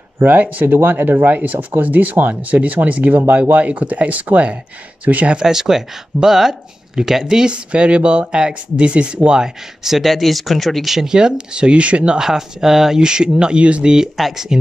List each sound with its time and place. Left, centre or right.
0.2 s speech: right
5.4 s speech: centre
7.5 s speech: right
9.4 s speech: centre
11.1 s speech: centre
12.2 s speech: centre
13.0 s speech: right
14.1 s speech: centre